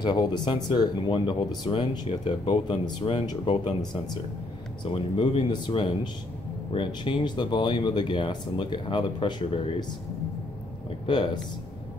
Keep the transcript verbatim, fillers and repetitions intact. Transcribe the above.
To hold the sensor and one to hold the syringe. You have to have both on the syringe or both on the sensor. So when you're moving the syringe, we're gonna change the volume of the gas and look at how the pressure varies, like this.